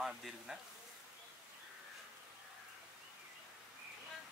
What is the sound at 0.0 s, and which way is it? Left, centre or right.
Speech, centre.